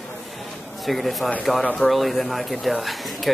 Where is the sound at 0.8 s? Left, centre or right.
Centre.